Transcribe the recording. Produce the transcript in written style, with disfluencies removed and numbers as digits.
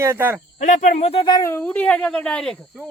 તાર. એટલે પણ હું તો તારે ઉડી હેડ્યો તો ડાયરેક્ટ. શું?